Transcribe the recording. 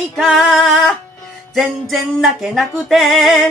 か。全然泣けなくて。